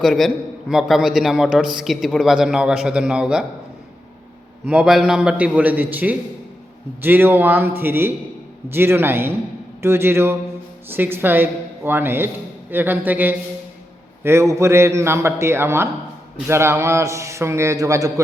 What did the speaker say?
করবেন। Mecca Medina motors, Kirtipur বাজার, নওগাঁ সদর, নওগাঁ। মোবাইল নাম্বারটি বলে দিচ্ছি, 01309206518। এখান থেকে উপরের নাম্বারটি আমার, যারা আমার সঙ্গে যোগাযোগ।